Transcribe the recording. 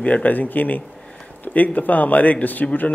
Advertising की नहीं। तो एक दफ़ा हमारे एक डिस्ट्रीब्यूटर।